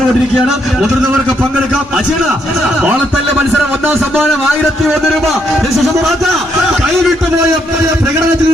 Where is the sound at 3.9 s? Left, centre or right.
Centre.